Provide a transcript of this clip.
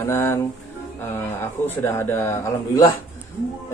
Aku sudah ada, alhamdulillah.